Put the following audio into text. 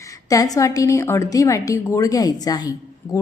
त्याच वाटीने अर्धी वाटी गूळ घ्यायचा आहे. गूळ.